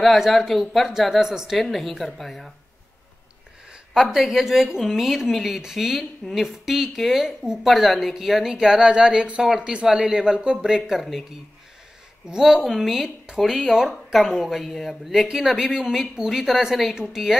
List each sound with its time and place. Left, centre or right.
0.0 s speech: centre
1.6 s speech: centre
3.9 s speech: centre
8.8 s speech: centre
12.3 s a woman's voice: centre
14.6 s a woman's voice: centre